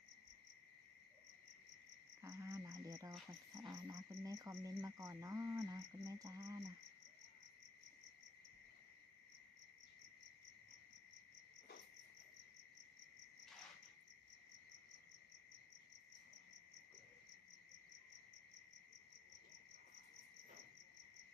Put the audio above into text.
ค่ะนะเดี๋ยวรอก่อนค่ะนะคุณแม่คอมเมนต์มาก่อนเนาะนะคุณแม่จ้านะ